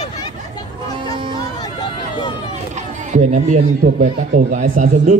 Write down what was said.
Quyền ném biên thuộc về các cô gái xã Dương Đức.